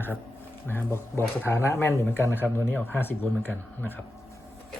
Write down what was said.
นะครับนะฮะบอกสถานะแม่นอยู่เหมือนกันนะครับ ตัวนี้ออก 50 โวลต์เหมือนกันนะครับ